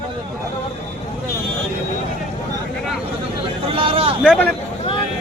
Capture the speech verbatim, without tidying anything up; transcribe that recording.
లేపలే.